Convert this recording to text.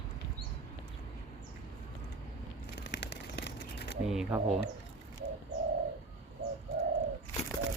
นี่ครับผม